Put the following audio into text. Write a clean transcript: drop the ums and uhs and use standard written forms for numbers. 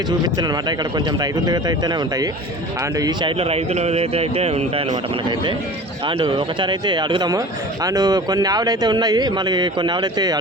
చూపిస్తాను అనమాట. ఇక్కడ కొంచెం రైతుల దగ్గర అయితేనే ఉంటాయి. అండ్ ఈ సైడ్లో రైతులు అయితే ఉంటాయి అనమాట మనకైతే. అండ్ ఒకసారి అయితే అడుగుదాము. అండ్ కొన్ని ఆవులు అయితే ఉన్నాయి, మళ్ళీ కొన్ని ఆవులు అయితే.